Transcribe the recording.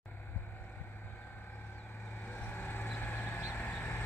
(no speech)